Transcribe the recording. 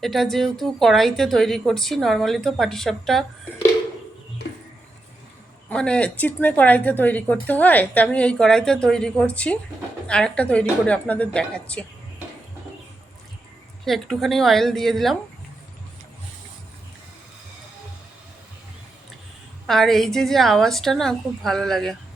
এটা যেহেতু কড়াইতে তৈরি করছি, নর্মালি তো পাটিসাপটা মানে চিতনে কড়াইতে তৈরি করতে হয়, তা আমি এই কড়াইতে তৈরি করছি। আর একটা তৈরি করে আপনাদের দেখাচ্ছি। একটুখানি অয়েল দিয়ে দিলাম। আর এই যে যে আওয়াজটা না খুব ভালো লাগে।